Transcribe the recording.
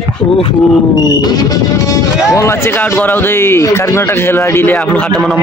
ओहो, बललाई चेकआउट गराउँदै कार्कीनट्टा खेलाडीले आफ्नो खातामा।